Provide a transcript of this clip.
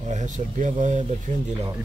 هاي هسه البيضة ب 2000 دينار.